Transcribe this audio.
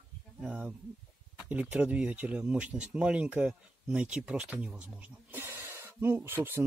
электродвигателя мощность маленькая, найти просто невозможно. Ну, собственно.